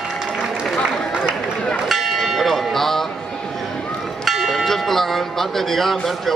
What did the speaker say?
Bueno, eta bertso eskolan partetikan bertso.